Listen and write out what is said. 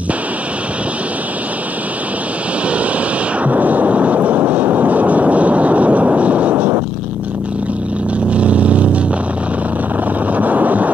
(no speech)